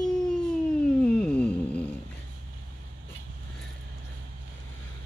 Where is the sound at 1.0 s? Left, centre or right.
Centre.